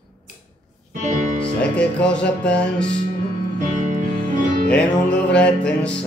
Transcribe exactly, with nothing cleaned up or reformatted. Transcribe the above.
Sai che cosa penso? Che non dovrei pensare.